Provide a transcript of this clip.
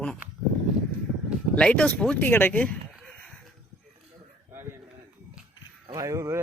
போகணும். Light house பூட்டி கிடக்கு.